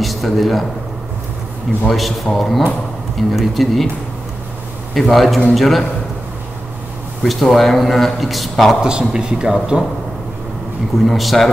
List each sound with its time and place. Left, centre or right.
0.0 s a man's voice: centre
1.9 s a man's voice: centre
4.9 s a man's voice: centre
7.2 s a man's voice: centre
8.8 s speech: centre
11.1 s a man's voice: centre